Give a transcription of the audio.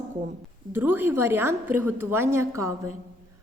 Другий варіант приготування кави.